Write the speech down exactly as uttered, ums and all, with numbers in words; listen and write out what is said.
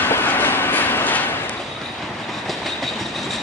(no speech)